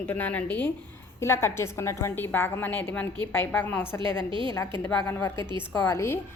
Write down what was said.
ఉంటున్నానండి. ఇలా కట్ చేసుకున్నటువంటి భాగం అనేది మనకి పై భాగం అవసరం లేదండి. ఇలా కింద భాగాన్ని వరకే తీసుకోవాలి.